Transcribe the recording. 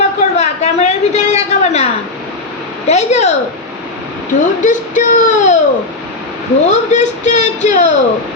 করবা, ক্যামেরার ভিতরে দেখাবা না, তাই তো? খুব দুষ্ট, খুব দুষ্ট হয়েছো।